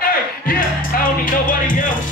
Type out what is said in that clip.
Hey, yeah, I don't need nobody else.